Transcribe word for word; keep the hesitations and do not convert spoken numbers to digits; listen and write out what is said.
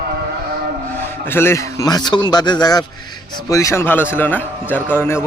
আসলে মাছ যখন বাদে জায়গার পজিশন ভালো ছিল না, যার কারণে।